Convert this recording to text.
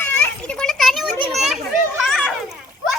இதுக்குள்ள தண்ணி ஊத்துங்க.